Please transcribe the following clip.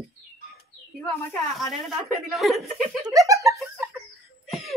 কি গো, আমাকে আড়ালে দাঁড় করে দিল।